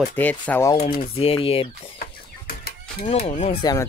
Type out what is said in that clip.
Botet sau au o mizerie. Nu, nu înseamnă.